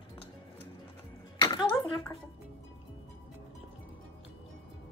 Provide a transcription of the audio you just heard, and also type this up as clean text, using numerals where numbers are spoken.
I want to have coffee.